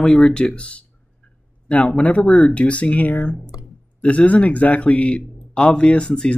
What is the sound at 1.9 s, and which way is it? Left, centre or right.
Speech, left.